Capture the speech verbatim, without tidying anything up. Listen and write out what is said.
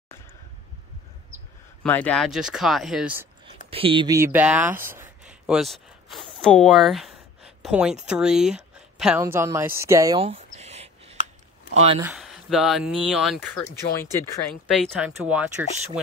My dad just caught his P B bass. It was four point three pounds on my scale on the neon cr- jointed crankbait. Time to watch her swim.